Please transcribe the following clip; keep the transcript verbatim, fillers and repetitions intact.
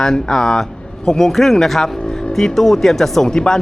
ณ หกโมงครึ่งนะครับ ที่ตู้เตรียมจัดส่งที่บ้าน